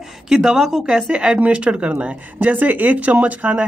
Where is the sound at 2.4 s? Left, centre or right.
Right.